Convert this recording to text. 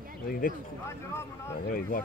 Za indeks. Dobro, izvlači.